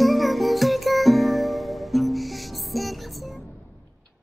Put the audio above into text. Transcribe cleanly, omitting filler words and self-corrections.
I'll never go. You sent me to.